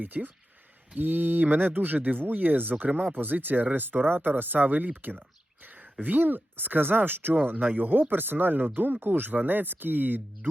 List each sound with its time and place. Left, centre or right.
0.0 s speech: right
5.6 s a sound: right
6.0 s speech: right